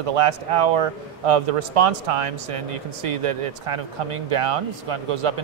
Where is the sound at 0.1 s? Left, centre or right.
Right.